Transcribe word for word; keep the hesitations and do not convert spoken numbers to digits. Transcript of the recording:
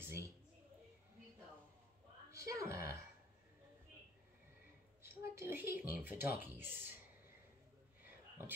Shall I? Shall I do healing for doggies? What do